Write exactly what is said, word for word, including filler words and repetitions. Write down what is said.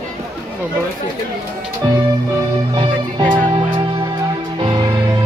Bobo.